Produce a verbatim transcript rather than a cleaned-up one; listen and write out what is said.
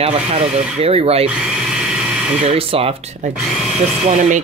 Avocados are very ripe and very soft. I just want to make